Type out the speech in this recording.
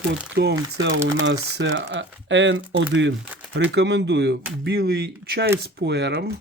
Потім це у нас N1. Рекомендую білий чай з пуером.